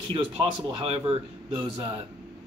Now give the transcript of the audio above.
Keto is possible. However, those